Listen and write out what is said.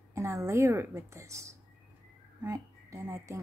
And I layer it with this, right? Then I think